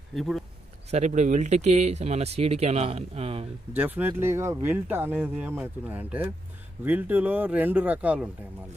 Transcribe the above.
ఇప్పుడు సార్, ఇప్పుడు విల్ట్కి మన సీడ్కి ఏమైనా డెఫినెట్లీగా విల్ట్ అనేది ఏమవుతుందంటే విల్టులో రెండు రకాలు ఉంటాయి మళ్ళీ.